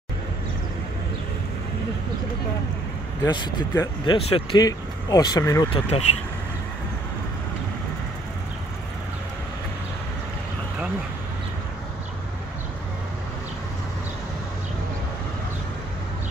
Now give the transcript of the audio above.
10 i 8 minuta tačno. A tamo?